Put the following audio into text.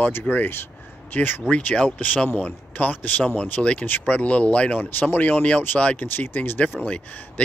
God's grace. Just reach out to someone, talk to someone so they can spread a little light on it. Somebody on the outside can see things differently. They